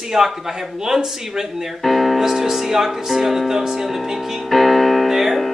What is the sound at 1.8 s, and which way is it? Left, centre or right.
Music, centre.